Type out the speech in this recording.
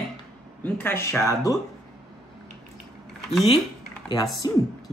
Encaixado. E é assim.